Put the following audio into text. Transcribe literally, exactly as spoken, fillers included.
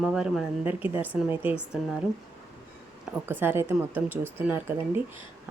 అమ్మవారు మనందరికీ దర్శనం అయితే ఇస్తున్నారు. ఒక్కసారి అయితే మొత్తం చూస్తున్నారు కదండి.